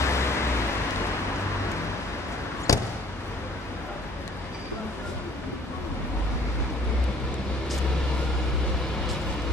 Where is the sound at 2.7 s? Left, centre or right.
Left.